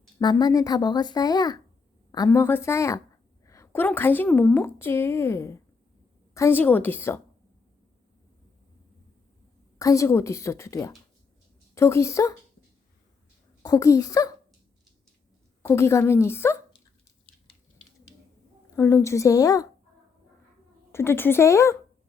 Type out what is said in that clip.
맘마는 다 먹었어요? 안 먹었어요? 그럼 간식 못 먹지. 간식 어디 있어? 간식 어디 있어, 두두야? 저기 있어? 거기 있어? 거기 가면 있어? 얼른 주세요. 두두 주세요.